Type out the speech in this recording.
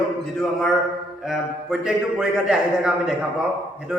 যিটো আমাৰ প্ৰত্যেকটো পৰীক্ষাতে আহি থকা আমি দেখা পাওঁ, সেইটো।